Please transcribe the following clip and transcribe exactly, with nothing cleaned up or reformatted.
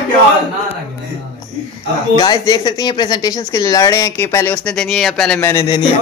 Guys देख सकते हैं प्रेजेंटेशंस के लिए लड़ रहे हैं कि पहले उसने देनी है या पहले मैंने देनी है।